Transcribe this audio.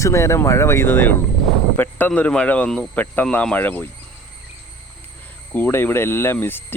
നേരം മഴ പെയ്തതേ ഉള്ളൂ. പെട്ടെന്നൊരു മഴ വന്നു, പെട്ടെന്ന് ആ മഴ പോയി. കൂടെ ഇവിടെ എല്ലാം മിസ്റ്റ്.